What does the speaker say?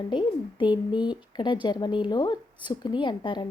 దీన్ని ఇక్కడ జర్మనీలో సుకిని అంటారండి.